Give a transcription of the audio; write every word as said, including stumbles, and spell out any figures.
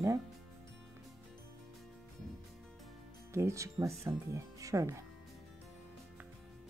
Geri çıkmasın diye şöyle.